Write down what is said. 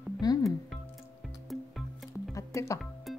아, 뜨거.